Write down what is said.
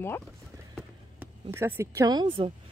Moi. Donc ça c'est 15.